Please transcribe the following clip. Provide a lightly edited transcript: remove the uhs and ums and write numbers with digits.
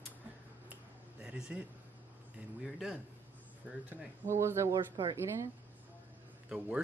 That is it. And we are done for tonight. What was the worst part? Eating it? The worst.